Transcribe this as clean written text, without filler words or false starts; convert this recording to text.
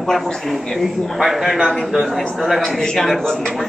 Partner namin doon is talagang kaibigan ko.